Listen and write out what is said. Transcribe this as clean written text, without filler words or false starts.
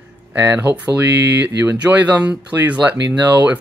And hopefully you enjoy them. Please let me know if